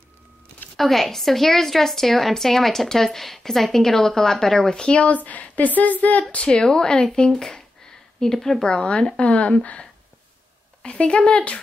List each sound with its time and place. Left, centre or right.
0.7 s a woman's voice: centre; by 6.2 s left
6.5 s a woman's voice: centre
8.7 s speech: left